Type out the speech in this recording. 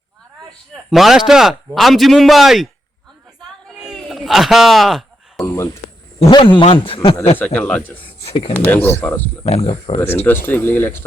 Maharashtra. आमची मुंबई. आहा. 1 month. 1 month. That is second largest Second mangrove forest. Mangrove forest. Industry illegal.